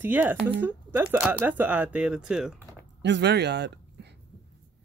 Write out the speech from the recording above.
Yes, that's an odd theater too. It's very odd.